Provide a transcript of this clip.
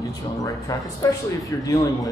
Get you on the right track, especially if you're dealing with.